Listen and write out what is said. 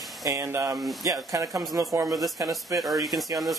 And yeah, it kind of comes in the form of this kind of spit, or you can see on this